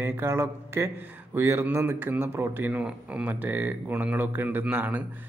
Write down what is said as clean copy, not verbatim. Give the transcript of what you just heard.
അതിനേക്കാളൊക്കെ ഉയർന്നു നിൽക്കുന്ന പ്രോട്ടീനും മറ്റേ ഗുണങ്ങളൊക്കെ ഉണ്ടെന്നാണ്.